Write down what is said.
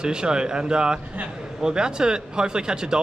Show, and we're about to hopefully catch a dolphin.